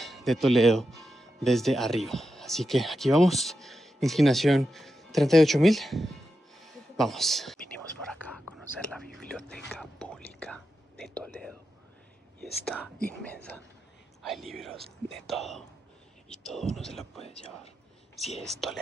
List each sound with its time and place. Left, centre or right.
0.0 s speech: centre
8.2 s whispering: centre
12.4 s speech: centre
17.2 s speech: centre
18.1 s speech: centre